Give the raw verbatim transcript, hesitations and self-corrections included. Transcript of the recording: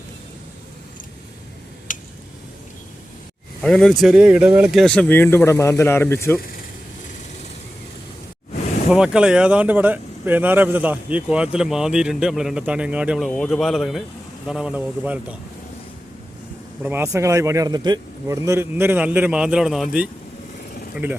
അങ്ങനെ ഒരു ചെറിയ ഇടവേളയ്ക്ക് ശേഷം വീണ്ടും ഇവിടെ മാന്തൽ ആരംഭിച്ചു. അപ്പോൾ മക്കളെ, ഏതാണ്ട് ഇവിടെ വൈകുന്നേരം ഈ കോലത്തിൽ മാന്തിയിട്ടുണ്ട്. നമ്മൾ രണ്ടത്താണി അങ്ങാടി നമ്മൾ ഓകുപാല തന്നെ ഇതാണ് നമ്മുടെ ഓകുപാലട്ടാ. ഇവിടെ മാസങ്ങളായി പണി നടന്നിട്ട് ഇവിടുന്നൊരു ഇന്നൊരു നല്ലൊരു മാന്തൽ അവിടെ മാന്തി കണ്ടില്ലേ.